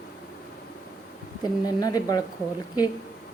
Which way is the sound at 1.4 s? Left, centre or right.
Centre.